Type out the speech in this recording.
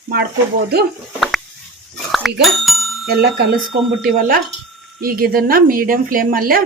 ಮಾಡ್ಕೋಬೋದು. ಈಗ ಎಲ್ಲ ಕಲಿಸ್ಕೊಂಬಿಟ್ಟಿವಲ್ಲ, ಈಗ ಇದನ್ನು ಮೀಡಿಯಮ್ ಫ್ಲೇಮಲ್ಲೇ.